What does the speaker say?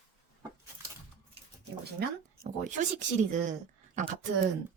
여기 보시면 이거 휴식 시리즈랑 같은.